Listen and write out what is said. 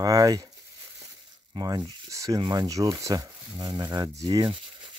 Сын маньчжурца номер 1.